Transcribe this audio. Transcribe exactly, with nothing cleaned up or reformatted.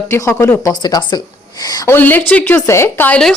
ব্যক্তিসকলো উপস্থিত আছিল। উল্লেখযোগ্য যে কাইলৈ।